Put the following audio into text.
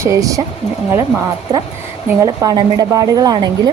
ശേഷം നിങ്ങൾ മാത്രം നിങ്ങൾ പണമിടപാടുകളാണെങ്കിലും.